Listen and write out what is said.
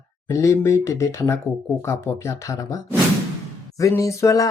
မလေးမေးသတင်းဌာနကို ကိုးကားဖော်ပြထားတာပါ။ ဗင်နီဇွဲလား။